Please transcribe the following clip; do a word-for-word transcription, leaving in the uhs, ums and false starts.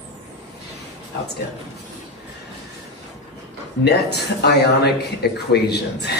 Outstanding. Net ionic equations.